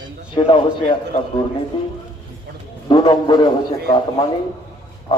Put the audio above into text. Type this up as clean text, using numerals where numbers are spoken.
সেটা হচ্ছে একটা দুর্নীতি, 2 নম্বরে হচ্ছে কাটমানি।